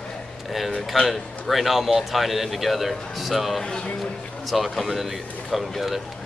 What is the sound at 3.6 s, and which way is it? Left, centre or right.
Speech, left.